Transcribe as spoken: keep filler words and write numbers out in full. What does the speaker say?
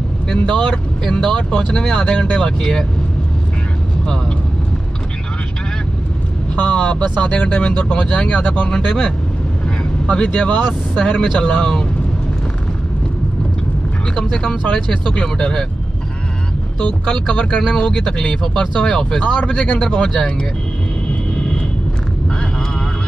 इंदौर इंदौर पहुंचने में आधे घंटे बाकी है। हाँ। इंदौर स्टे है? हाँ, बस आधे घंटे में इंदौर पहुंच जाएंगे, आधा पौन घंटे में। अभी देवास शहर में चल रहा हूँ, ये कम से कम साढ़े छः सौ किलोमीटर है, तो कल कवर करने में होगी तकलीफ, और परसों है ऑफिस। आठ बजे के अंदर पहुंच जाएंगे। हाँ।